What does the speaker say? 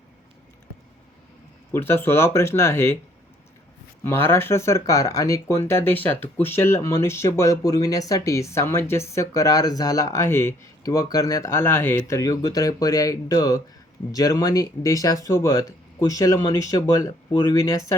पुढचा 16वा प्रश्न आहे, महाराष्ट्र सरकार आणि कोणत्या देशात कुशल मनुष्यबळ पुरविण्यासाठी सामंजस्य करार झाला आहे किंवा करण्यात आला आहे? तर योग्य उत्तर आहे पर्याय ड, जर्मनी देशासोबत कुशल मनुष्यबळ पुरविण्यासाठी.